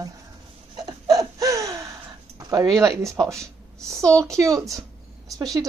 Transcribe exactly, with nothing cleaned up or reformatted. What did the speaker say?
But I really like this pouch. So cute. Especially the